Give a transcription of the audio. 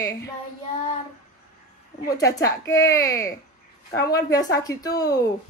Bayar. Mau jajake. Kamu kan biasa gitu.